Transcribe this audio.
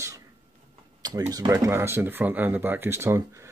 I use the red glass in the front and the back this time.